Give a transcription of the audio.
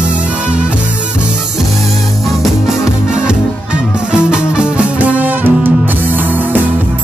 (no speech)